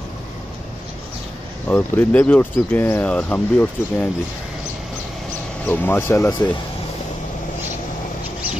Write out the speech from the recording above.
और परिंदे भी उठ चुके हैं और हम भी उठ चुके हैं जी। तो माशाल्लाह से।